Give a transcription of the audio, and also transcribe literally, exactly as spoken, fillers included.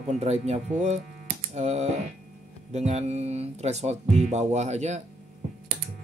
Walaupun drive-nya full, eh, dengan threshold di bawah aja.